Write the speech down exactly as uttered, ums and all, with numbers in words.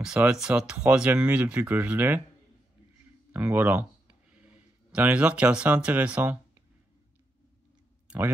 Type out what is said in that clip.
Ça va être sa troisième mue depuis que je l'ai. Donc voilà. C'est un lézard qui est assez intéressant. Moi,